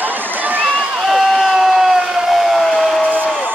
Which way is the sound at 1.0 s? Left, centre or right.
Centre.